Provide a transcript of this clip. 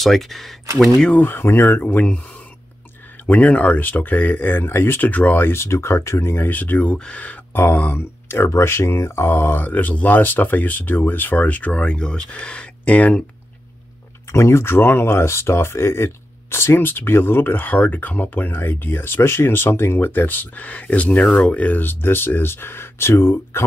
Like when you're an artist, okay, and I used to draw, I used to do cartooning, I used to do airbrushing. There's a lot of stuff I used to do as far as drawing goes. And when you've drawn a lot of stuff, it seems to be a little bit hard to come up with an idea, especially in something that's as narrow as this is, to come